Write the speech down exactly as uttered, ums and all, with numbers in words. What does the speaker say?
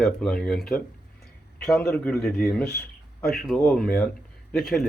Yapılan yöntem çandır gül dediğimiz aşılı olmayan reçel.